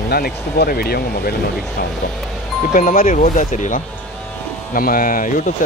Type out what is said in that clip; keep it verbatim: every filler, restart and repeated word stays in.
Next போகிற video உங்கள் மொபைலில் நோட்டிஃபிகேஷன் வந்துடும். இப்போ இந்த மாதிரி ரோஜா செடியெல்லாம் நம்ம யூடியூப்.